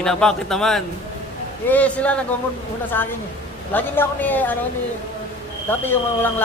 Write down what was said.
Na bakit naman? Eh, sila nag-una sa akin eh. Lagi lang ako ni, ano, ni, dati yung walang.